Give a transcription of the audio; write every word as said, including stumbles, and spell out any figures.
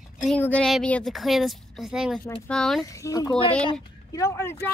I think we're gonna be able to clear this thing with my phone recording. You don't want to drop.